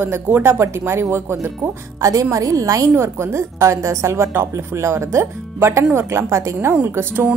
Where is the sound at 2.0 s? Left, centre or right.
Right.